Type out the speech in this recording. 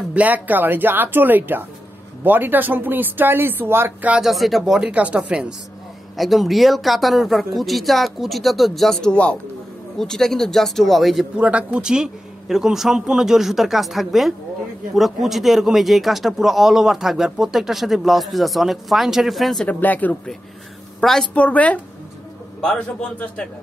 Black colour, এই যে আঁচল, এইটা বডিটা সম্পূর্ণ স্টাইলিশ ওয়ার্ক কাজ আছে। এটা বডির কাজটা ফ্রেন্ডস একদম রিয়েল কাতানের উপর। কুচিটা তো জাস্ট ওয়াও, কুচিটা কিন্তু জাস্ট ওয়াও। এই যে পুরাটা কুচি এরকম সম্পূর্ণ জরি সুতার কাজ থাকবে, পুরো কুচিতে এরকম এই যে এই কাজটা পুরো অল ওভার থাকবে। আর প্রত্যেকটার সাথে ব্লাউজ পিস আছে। অনেক ফাইন শাড়ি ফ্রেন্ডস, এটা ব্ল্যাকের উপরে। প্রাইস পড়বে 1250 টাকা।